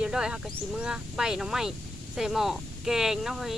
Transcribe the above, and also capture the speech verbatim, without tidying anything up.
เรียบร้อยเฮาก็สิเมื่อใบหน่อไม้ใส่หม้อแกงเนาะพ่อ